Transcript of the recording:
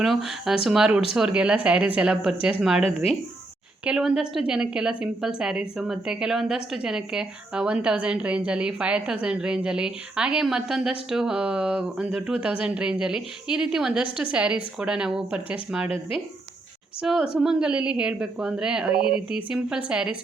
ಸುಮಾರು ಉಡ್ಸೋರಿಗೆಲ್ಲ ಸ್ಯಾರೀಸ್ ಎಲ್ಲ ಪರ್ಚೇಸ್ ಮಾಡಿದ್ವಿ. ಕೆಲವೊಂದಷ್ಟು ಜನಕ್ಕೆಲ್ಲ ಸಿಂಪಲ್ ಸ್ಯಾರೀಸು ಮತ್ತು ಕೆಲವೊಂದಷ್ಟು ಜನಕ್ಕೆ 1000 ರೇಂಜಲ್ಲಿ, 5000 ರೇಂಜಲ್ಲಿ, ಹಾಗೆ ಮತ್ತೊಂದಷ್ಟು ಒಂದು 2000 ರೇಂಜಲ್ಲಿ ಈ ರೀತಿ ಒಂದಷ್ಟು ಸ್ಯಾರೀಸ್ ಕೂಡ ನಾವು ಪರ್ಚೇಸ್ ಮಾಡಿದ್ವಿ. ಸೊ ಸುಮಂಗಲಿಲಿ ಹೇಳಬೇಕು ಅಂದರೆ ಈ ರೀತಿ ಸಿಂಪಲ್ ಸ್ಯಾರೀಸ್.